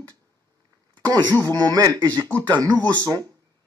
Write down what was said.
Quand j'ouvre mon mail et j'écoute un nouveau son,